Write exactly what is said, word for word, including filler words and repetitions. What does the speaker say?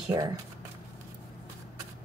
Here.